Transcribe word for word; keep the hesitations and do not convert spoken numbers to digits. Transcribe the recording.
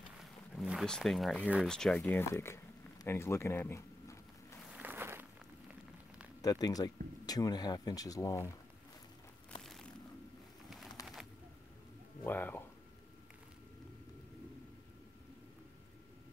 I mean, this thing right here is gigantic, and he's looking at me. That thing's like two and a half inches long. Wow.